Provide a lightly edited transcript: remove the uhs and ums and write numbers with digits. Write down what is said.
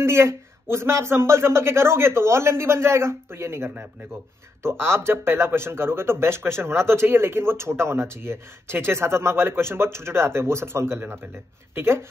लेंदी है, उसमें आप संभल संभल के करोगे तो और लेंदी बन जाएगा, तो ये नहीं करना है अपने को। तो आप जब पहला क्वेश्चन करोगे तो बेस्ट क्वेश्चन होना तो चाहिए, लेकिन वो छोटा होना चाहिए। 6-6 7-7 मार्क वाले क्वेश्चन बहुत छोटे छोटे आते हैं, वो सब सॉल्व कर लेना पहले, ठीक है।